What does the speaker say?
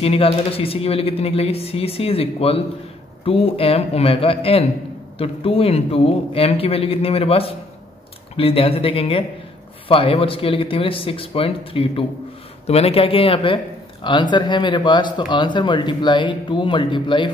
निकालना है तो CC की वैल्यू कितनी निकलेगी, CC is equal to m omega n। तो 2 इंटू एम की वैल्यू कितनी है मेरे पास, प्लीज़ ध्यान से देखेंगे 5, और इसकी वैल्यू कितनी है मेरे 6.32। तो मैंने क्या किया यहाँ पे, आंसर है मेरे पास, तो answer multiply 2 multiply।